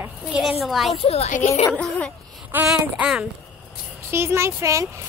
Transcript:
Get in the light. Get in the light. And she's my friend.